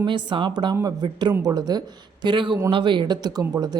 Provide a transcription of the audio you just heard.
சாப்பிடாம விட்டுரும் பொழுது, பிறகு உணவை எடுத்துக்கும் பொழுது.